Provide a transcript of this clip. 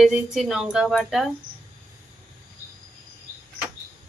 দিয়ে দিচ্ছি লঙ্কা বাটা।